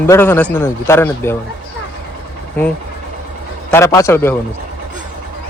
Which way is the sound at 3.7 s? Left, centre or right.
Centre.